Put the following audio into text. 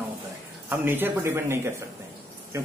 होता है। हम नेचर पर डिपेंड नहीं कर सकते हैं।